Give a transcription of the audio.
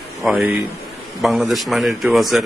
ওই বাংলাদেশ মাইনরিটি ওয়াচের।